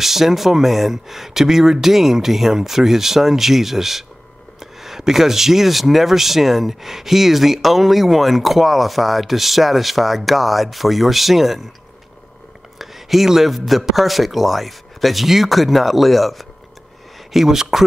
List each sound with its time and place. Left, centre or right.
0.0 s speech: centre
12.7 s speech: centre